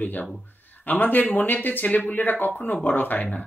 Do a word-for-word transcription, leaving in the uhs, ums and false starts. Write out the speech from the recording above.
যাব। আমাদের মনেতে ছেলেপুলেরা কখনো বড় হয় না।